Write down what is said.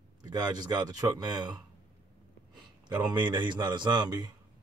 The guy just got out the truck now. That don't mean that he's not a zombie.